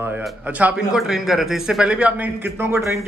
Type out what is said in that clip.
हाँ यार, अच्छा आप इनको ट्रेन कर रहे थे, इससे पहले भी आपने कितनों को ट्रेन?